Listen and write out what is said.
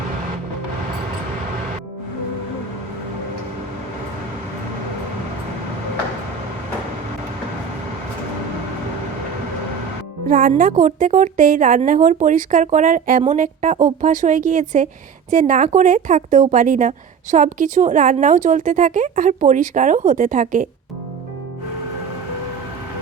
রান্না করতে করতেই রান্নাঘর পরিষ্কার করার এমন একটা অভ্যাস হয়ে গিয়েছে যে না করে থাকতেও পারি না। সব কিছু রান্নাও চলতে থাকে আর পরিষ্কারও হতে থাকে।